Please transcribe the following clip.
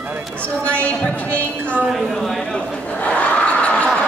So by portraying Kaoru,